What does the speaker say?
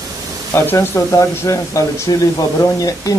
A często także walczyli w obronie.